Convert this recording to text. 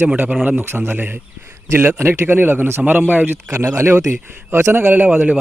मोठ्या प्रमाणात नुकसान झाले आहे. जिल्ह्यात अनेक ठिकाणी लग्न समारंभ आयोजित करण्यात आले होते. अचानक आलेल्या वादळी.